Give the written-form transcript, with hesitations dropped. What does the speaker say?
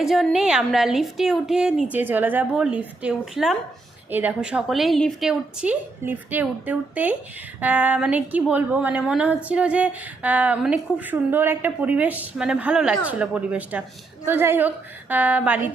এই জন্যেই আমরা লিফটে উঠে নিচে চলে যাব। লিফটে উঠলাম, এই দেখো সকলেই লিফটে উঠছি। লিফটে উঠতে উঠতেই মানে কি বলবো, মানে মনে হচ্ছিল যে মানে খুব সুন্দর একটা পরিবেশ, মানে ভালো লাগছিল পরিবেশটা। তো যাই হোক, বাড়িতে।